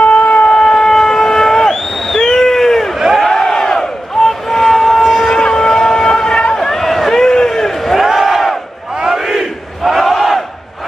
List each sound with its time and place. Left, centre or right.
0.0 s shofar: left
0.5 s vehicle: centre
2.0 s a sound: centre
3.2 s crowd: centre
5.3 s shofar: left
6.5 s a sound: centre
8.0 s crowd: centre
9.2 s battle cry: centre